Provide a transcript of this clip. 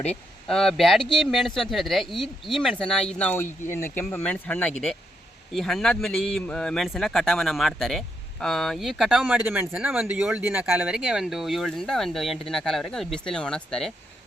ನೋಡಿ, ಬ್ಯಾಡಗಿ ಮೆಣಸು ಅಂತ ಹೇಳಿದ್ರೆ ಈ ಮೆಣಸನ್ನ ಇದು ನಾವು ಏನು ಕೆಂಪು ಮೆಣಸು ಹಣ್ಣಾಗಿದೆ. ಈ ಹಣ್ಣಾದ್ಮೇಲೆ ಈ ಮೆಣಸನ್ನ ಕಟಾವನ್ನ ಮಾಡ್ತಾರೆ. ಈ ಕಟಾವು ಮಾಡಿದ ಮೆಣಸನ್ನ ಒಂದು 7 ದಿನ ಕಾಲವರೆಗೆ, ಒಂದು 7ರಿಂದ ಒಂದು 8 ದಿನ ಕಾಲವರೆಗೆ ಬಿಸಿಲಲ್ಲಿ ಒಣಗಿಸ್ತಾರೆ.